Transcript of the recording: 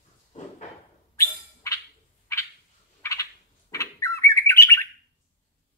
(no speech)